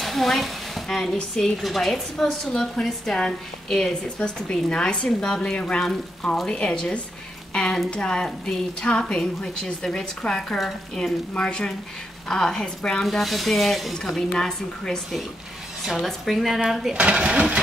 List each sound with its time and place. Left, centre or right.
0.0 s a sound: centre
1.3 s a woman's voice: centre
13.0 s a woman's voice: centre
15.8 s speech: centre
16.9 s speech: right